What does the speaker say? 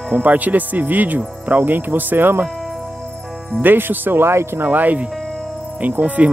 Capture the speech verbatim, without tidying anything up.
Compartilhe esse vídeo para alguém que você ama. Deixe o seu like na live em confirmação.